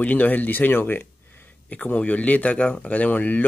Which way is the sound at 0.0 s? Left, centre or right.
Left.